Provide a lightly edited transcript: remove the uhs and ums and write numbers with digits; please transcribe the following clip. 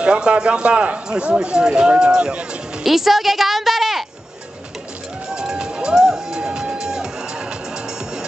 Gamba, gamba. 急げ、頑張れ。